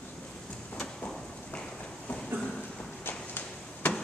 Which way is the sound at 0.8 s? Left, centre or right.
Centre.